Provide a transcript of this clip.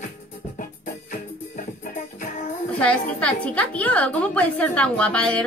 O sea, es que esta chica, tío, ¿cómo puede ser tan guapa, de verdad?